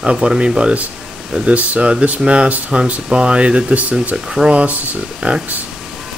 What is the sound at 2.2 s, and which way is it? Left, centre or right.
Speech, right.